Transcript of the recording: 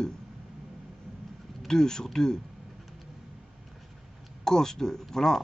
2 sur 2 cos de, voilà.